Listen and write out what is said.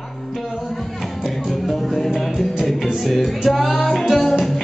Ain't nothing I can take. I said, doctor.